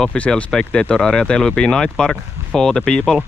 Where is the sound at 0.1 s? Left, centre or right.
Centre.